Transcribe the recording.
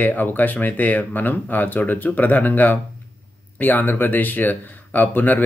అవకాశం అయితే మనం చూడొచ్చు. ప్రధానంగా ఈ ఆంధ్రప్రదేశ్ పునర్